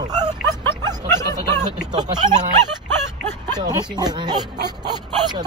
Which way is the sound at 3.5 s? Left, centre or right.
Centre.